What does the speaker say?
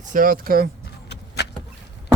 Десятка.